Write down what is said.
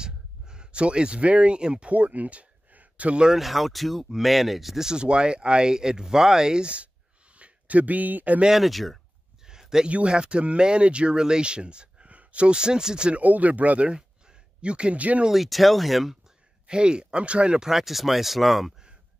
So it's very important to learn how to manage. This is why I advise to be a manager, that you have to manage your relations. So since it's an older brother, you can generally tell him, hey, I'm trying to practice my Islam.